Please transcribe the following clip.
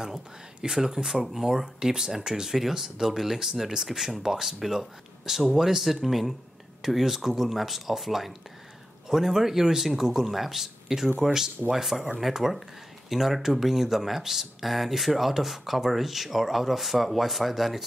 If you're looking for more tips and tricks videos, there'll be links in the description box below. So what does it mean to use Google Maps offline? Whenever you're using Google Maps, it requires Wi-Fi or network in order to bring you the maps. And if you're out of coverage or out of Wi-Fi, then